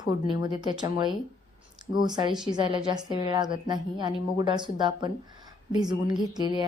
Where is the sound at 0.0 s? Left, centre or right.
Centre.